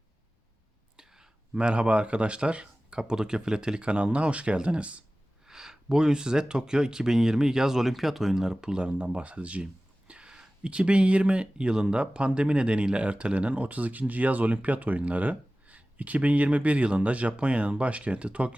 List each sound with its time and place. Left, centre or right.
0.9 s whispering: centre
1.5 s speech: right
5.5 s speech: centre
8.8 s speech: right
10.1 s speech: right